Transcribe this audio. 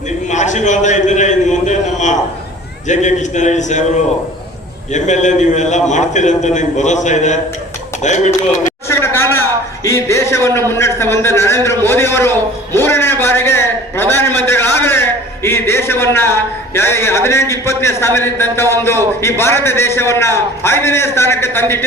ನಿಮ್ಮ ಆಶೀರ್ವಾದ ಇದ್ದರೆ ಇನ್ನು ಮುಂದೆ ನಮ್ಮ ಜೆ.ಕೆ. ಕೃಷ್ಣಾರೆಡ್ಡಿ ಸಾಹೇಬರು MLA ನೀವೆಲ್ಲ ಮಾಡ್ತೀರಂತ ನಂಗೆ ಭರೋಸೆ ಇದೆ. ದಯವಿಟ್ಟು. ವರ್ಷಗಳ ಕಾಲ ಈ ದೇಶವನ್ನು ಮುನ್ನಡೆಸ್ತಾ ಬಂದ ನರೇಂದ್ರ ಮೋದಿ ಅವರು ಮೂರನೇ ಬಾರಿಗೆ ಪ್ರಧಾನಮಂತ್ರಿಗಳಾದರೆ ಈ ದೇಶವನ್ನ 18, 20ನೇ ಸ್ಥಾನದಲ್ಲಿದ್ದಂತ ಒಂದು ಈ ಭಾರತ ದೇಶವನ್ನ 5ನೇ ಸ್ಥಾನಕ್ಕೆ ತಂದಿಟ್ಟು.